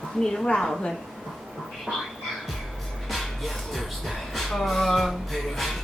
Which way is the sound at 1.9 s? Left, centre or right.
Centre.